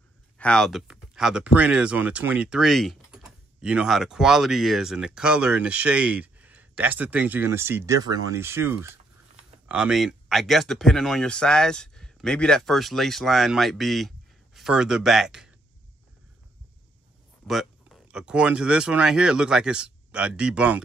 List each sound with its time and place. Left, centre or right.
0.4 s speech: centre
17.5 s speech: centre